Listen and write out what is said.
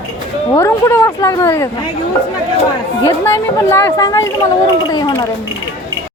वरून कुठे वास लागणार आहे त्याचा? घेत नाही मी, पण सांगायचं तुम्हाला वरून कुठे हे होणार आहे म्हणून.